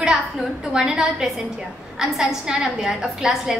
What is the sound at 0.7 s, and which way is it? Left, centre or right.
A woman's voice, centre.